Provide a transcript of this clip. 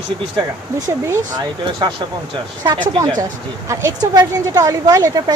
220 টাকা। 220। আর এটা হলো 750। 750। জি। আর এক্সট্রা ভার্জিন যেটা অলিভ অয়েল, এটা প্রাইস।